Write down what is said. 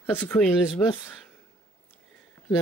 That's the Queen Elizabeth. Now